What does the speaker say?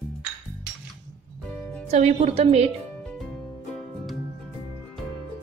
चवीपुरतं मीठ.